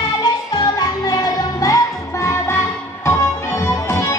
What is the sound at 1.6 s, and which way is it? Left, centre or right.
Music, left.